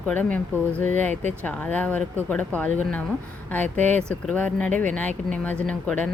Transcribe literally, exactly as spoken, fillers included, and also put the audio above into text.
కూడా మేము పూజ అయితే చాలా వరకు కూడా పాల్గొన్నాము. అయితే శుక్రవారం నాడే వినాయకుడి నిమజ్జనం కూడా.